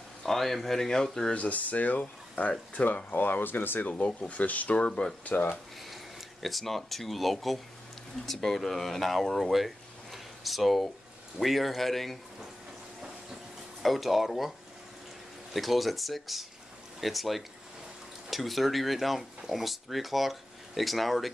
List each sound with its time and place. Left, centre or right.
0.2 s speech: centre
1.3 s speech: left
3.1 s speech: left
3.8 s speech: left
5.2 s speech: left
6.4 s speech: centre
10.1 s a sound: centre
11.3 s speech: centre
13.8 s speech: centre
15.5 s speech: centre